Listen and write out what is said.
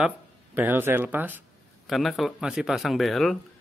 Behel saya lepas karena kalau masih pasang behel